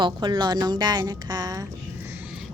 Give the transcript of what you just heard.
อคนรอน้องได้นะคะ